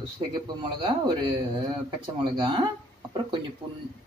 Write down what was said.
சிகப்பு மிளகா, ஒரு பச்சை மிளகா, அப்புறம் கொஞ்சம்.